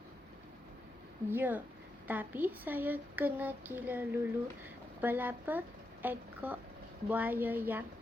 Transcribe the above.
Ya, tapi saya kena kira dulu berapa ekor buaya yang